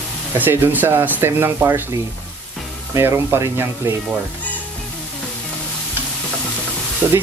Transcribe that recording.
Kasi dun sa stem ng parsley, meron pa rin yung flavor. So this